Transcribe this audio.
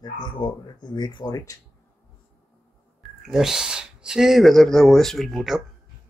Let me wait for it. Let's see whether the OS will boot up.